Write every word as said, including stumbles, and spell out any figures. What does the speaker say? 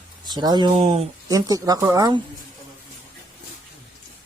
Sira yung intake rocker arm.